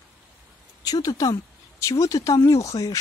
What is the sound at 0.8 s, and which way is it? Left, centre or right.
Speech, left.